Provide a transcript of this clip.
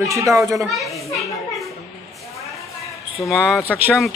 दीक्षित आओ, चलो। सुमा, सक्षम।